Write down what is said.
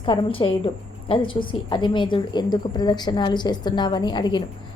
నమస్కారములు చేయుడు. అది చూసి అనిమేధుడు ఎందుకు ప్రదక్షిణాలు చేస్తున్నావని అడిగెను.